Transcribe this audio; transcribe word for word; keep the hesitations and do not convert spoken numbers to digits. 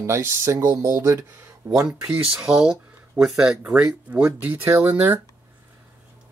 Nice single molded one-piece hull with that great wood detail in there.